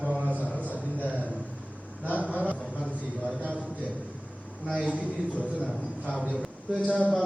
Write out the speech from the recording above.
วารสารรักษาดินแดน และพระราช 2497 ในพิธีสวนสนามคราวเดียวเพื่อชาติบ้าน